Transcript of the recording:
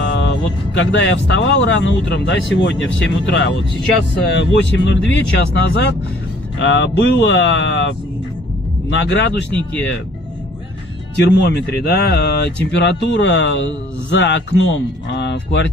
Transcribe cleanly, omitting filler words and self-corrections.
Вот когда я вставал рано утром, да, сегодня в 7 утра, вот сейчас 8:02, час назад, было на градуснике, термометре, да, температура за окном в квартире.